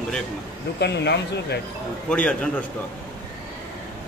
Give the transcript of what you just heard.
1માં. દુકાનનું નામ શું છે? Khodiyar general store.